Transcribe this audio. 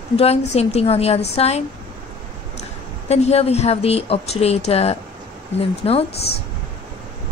Drawing the same thing on the other side. Then here we have the obturator lymph nodes.